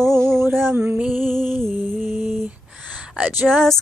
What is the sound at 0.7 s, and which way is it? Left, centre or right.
Female singing, right.